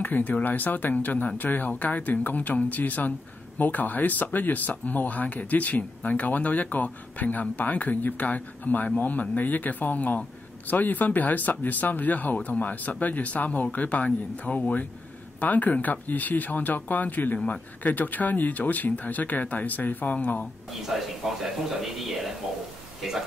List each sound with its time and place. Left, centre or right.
0.0 s speech: left
20.8 s speech: centre